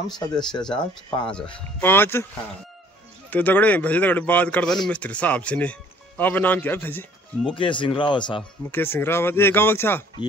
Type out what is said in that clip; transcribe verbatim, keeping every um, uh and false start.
हम सदस्य साहब पाँच। पाँच। हाँ। तो दगड़े भेजे दगड़े बात करता नहीं मिस्त्री साहब से नहीं। आप नाम क्या है भेजी? मुकेश सिंह रावत साहब। मुकेश सिंह रावत, ये गाँव अच्छा?